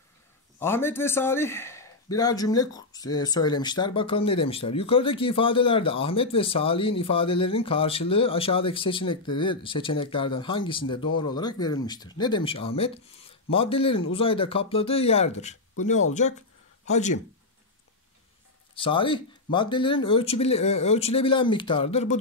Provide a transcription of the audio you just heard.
Ahmet ve Salih birer cümle söylemişler. Bakalım ne demişler. Yukarıdaki ifadelerde Ahmet ve Salih'in ifadelerinin karşılığı aşağıdaki seçeneklerden hangisinde doğru olarak verilmiştir? Ne demiş Ahmet? Maddelerin uzayda kapladığı yerdir. Bu ne olacak? Hacim. Salih, maddelerin ölçülebilen miktarıdır. Bu